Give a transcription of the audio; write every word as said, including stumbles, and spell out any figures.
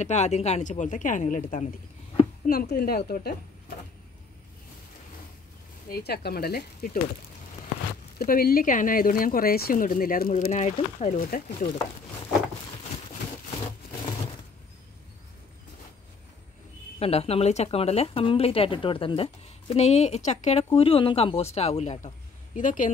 ഇപ്പോൾ ആദ്യം കാണിച്ച പോലത്തെ ക്യാനുകൾ എടുത്താൽ മതി. അപ്പം നമുക്കിതിന്റെ അകത്തോട്ട് ഈ ചക്കമടൽ ഇട്ട് കൊടുക്കാം. ഇതിപ്പോൾ വലിയ ക്യാനായതുകൊണ്ട് ഞാൻ കുറേശ്ശെ ഒന്നും ഇടുന്നില്ല, അത് മുഴുവനായിട്ടും അതിലോട്ട് ഇട്ട് കൊടുക്കാം. കണ്ടോ, നമ്മൾ ഈ ചക്കമടൽ കംപ്ലീറ്റ് ആയിട്ട് ഇട്ട് കൊടുത്തിട്ടുണ്ട്. പിന്നെ ഈ ചക്കയുടെ കുരു ഒന്നും കമ്പോസ്റ്റ് ആവില്ല കേട്ടോ. ഇതൊക്കെ.